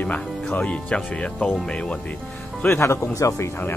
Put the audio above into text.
吗？可以，降血压都没问题，所以它的功效非常良。